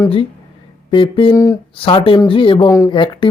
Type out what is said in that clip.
mg, Pepin 60 mg এবং active.